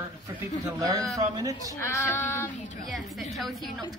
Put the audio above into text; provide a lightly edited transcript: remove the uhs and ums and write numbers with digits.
For people to learn from in it? Yes, it tells you not to